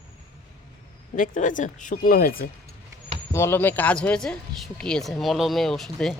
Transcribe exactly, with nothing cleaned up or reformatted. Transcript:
দেখতে পাচ্ছ শুকনো হয়েছে, মলমে কাজ হয়েছে, শুকিয়েছে মলমে ওষুধে।